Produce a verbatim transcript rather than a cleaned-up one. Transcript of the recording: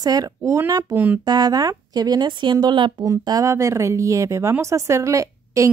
Hacer una puntada que viene siendo la puntada de relieve. Vamos a hacerle en